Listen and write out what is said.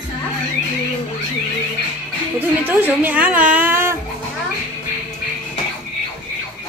Kuv tus me tub zuv me ab los.